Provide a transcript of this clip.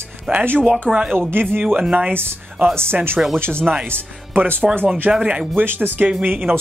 But as you walk around, it will give you a nice scent trail, which is nice. But as far as longevity, I wish this gave me, you know,